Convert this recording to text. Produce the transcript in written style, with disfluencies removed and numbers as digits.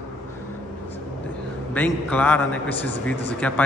Bem clara, né, com esses vidros aqui. A